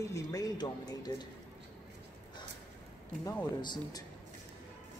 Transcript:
Male dominated. Now it isn't.